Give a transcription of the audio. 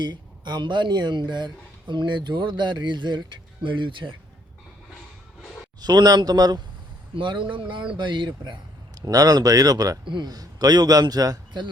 આંબાની અંદર અમને જોરદાર રિઝલ્ટ મળ્યું છે. શું નામ તમારું? મારું નામ નારણભાઈ હિરપરા. નારાયણભાઈ હિરપરા. કયું ગામ છે આ?